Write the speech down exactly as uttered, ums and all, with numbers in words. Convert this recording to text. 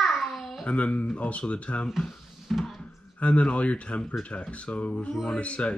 And then also the temp. And then all your temp protect. So if you want to set